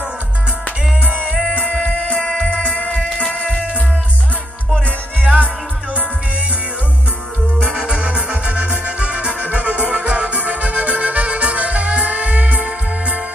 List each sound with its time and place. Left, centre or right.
1.0 s music: right
1.5 s music: left
2.9 s music: left
5.2 s music: right
7.7 s music: right